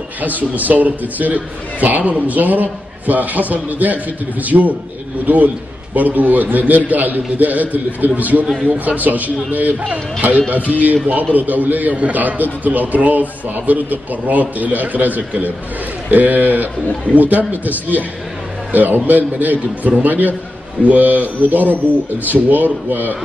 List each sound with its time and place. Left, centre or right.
0.2 s a man's voice: right